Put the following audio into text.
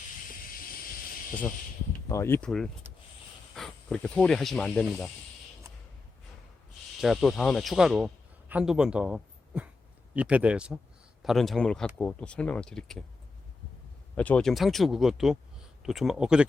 그래서 잎을 그렇게 소홀히 하시면 안 됩니다. 제가 또 다음에 추가로 한두 번 더 잎에 대해서 다른 작물을 갖고 또 설명을 드릴게요. 저 지금 상추 그것도 또 좀 엊그저께.